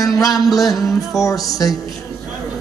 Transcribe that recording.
And rambling forsake.